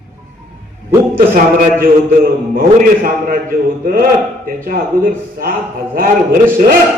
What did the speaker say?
गुप्त साम्राज्य होतं, मौर्य साम्राज्य होतं, त्याच्या अगोदर 7000 वर्ष.